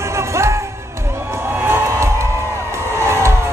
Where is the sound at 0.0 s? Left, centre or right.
Right.